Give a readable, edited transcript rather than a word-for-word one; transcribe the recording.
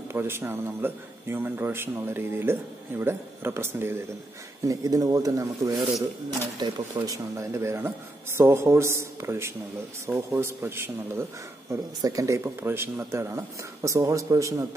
പ്രൊജക്ഷനാണ് നമ്മൾ Newman projection എന്നുള്ള രീതിയിൽ ഇവിടെ റെപ്രസെൻറ്റ് ചെയ്തേക്കുന്നത്. ഇനി ഇതിനുപോലെ തന്നെ നമുക്ക് വേറൊരു type of projection ഉണ്ട്. അതിന്റെ പേരാണ് സോഹോഴ്സ് പ്രൊജക്ഷൻ എന്നുള്ളത്. സോഹോഴ്സ് പ്രൊജക്ഷൻ എന്നുള്ളത് ഒരു second type of projection മെത്തേഡാണ്. അപ്പോൾ സോഹോഴ്സ് പ്രൊജക്ഷൻ.